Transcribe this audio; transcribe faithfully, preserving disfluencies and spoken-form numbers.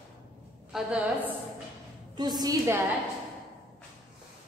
Others to see that.